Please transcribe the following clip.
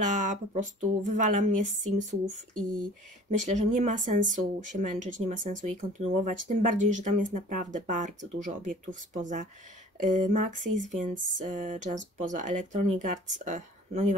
Po prostu wywala mnie z Simsów i myślę, że nie ma sensu się męczyć, nie ma sensu jej kontynuować, tym bardziej, że tam jest naprawdę bardzo dużo obiektów spoza Maxis, więc czy tam spoza Electronic Arts, no nie.